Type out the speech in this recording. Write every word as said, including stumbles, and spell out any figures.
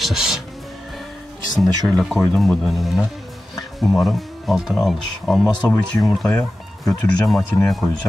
İkisini de şöyle koydum bu önüne. Umarım altına alır. Almazsa bu iki yumurtayı götüreceğim, makineye koyacağım.